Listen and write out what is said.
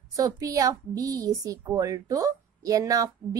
So P of B is equal to N of B.